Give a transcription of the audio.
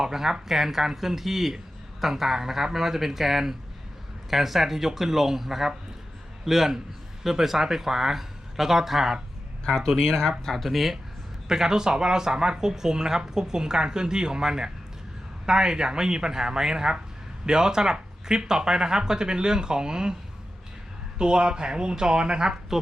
นะครับ แกนการเคลื่อนที่ต่างๆนะครับ ไม่ว่าจะเป็นแกน Z ที่ยกขึ้นลงนะครับ เลื่อนเลื่อนไปซ้ายไปขวา แล้วก็ถาดตัวนี้นะครับ ถาดตัวนี้ เป็นการทดสอบว่าเราสามารถควบคุมนะครับ ควบคุมการเคลื่อนที่ของมันเนี่ย ได้อย่างไม่มีปัญหาไหมนะครับ เดี๋ยวสำหรับคลิปต่อไปนะครับ ก็จะเป็นเรื่องของ ตัวแผงวงจรนะครับตัว